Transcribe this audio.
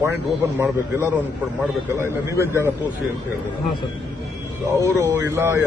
Point open ಮಾಡಬೇಕು, ಎಲ್ಲರೂ ಒಂದು ಮಾಡ್ಬೇಕಲ್ಲ, ಇಲ್ಲ ನೀವೇ ಜಾಗ ತೋರಿಸಿ ಅಂತ ಹೇಳಿದ್ರು. ಅವರು ಇಲ್ಲ.